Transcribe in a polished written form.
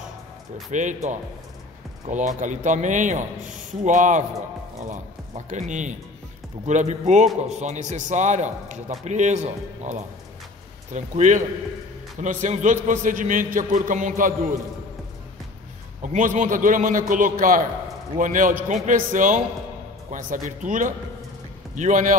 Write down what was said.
Perfeito, ó. Coloca ali também, ó, suave, ó. Ó lá, bacaninha. Procura abrir pouco, ó, só necessário, ó, que já tá preso, ó. Ó lá. Tranquilo? Então nós temos dois procedimentos de acordo com a montadora. Algumas montadoras mandam colocar o anel de compressão com essa abertura e o anel